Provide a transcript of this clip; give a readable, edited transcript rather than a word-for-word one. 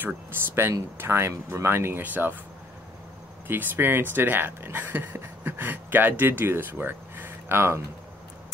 Spend time reminding yourself the experience did happen. God did do this work.